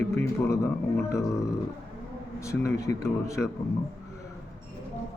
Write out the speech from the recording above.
எப்பயும் போல தான் உங்கள்கிட்ட சின்ன விஷயத்தை ஒரு ஷேர் பண்ணணும்.